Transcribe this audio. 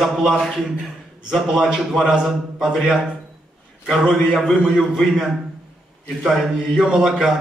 Заплатки заплачу два раза подряд. Корове я вымою вымя, и таяние ее молока.